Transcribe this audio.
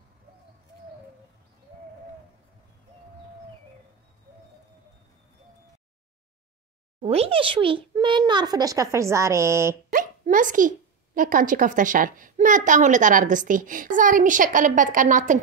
ውይ ሽዊ፣ ምን አርፍደሽ ከፈሽ ዛሬ? መስኪ ለካ አንቺ ከፍተሻል። መጣ አሁን ልጠራርግ እስቲ። ዛሬ የሚሸቀልበት ቀን ነው።